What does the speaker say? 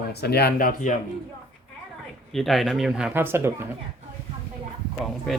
สัญญาณดาวเทียม PSI นะมีปัญหาภาพสะดุดนะครับ กล่องเป็น